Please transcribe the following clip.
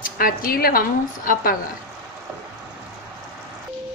Aquí le vamos a apagar.